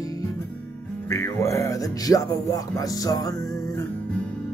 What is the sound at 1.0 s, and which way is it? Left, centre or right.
Speech, centre.